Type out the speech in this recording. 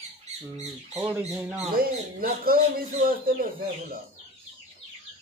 تھوڑی جئی نا۔ نہیں، ناکام اس واسطے نا سیف اللہ۔